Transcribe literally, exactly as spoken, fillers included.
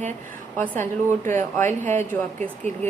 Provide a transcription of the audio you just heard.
है और sandalwood oil है जो आपके स्किन के।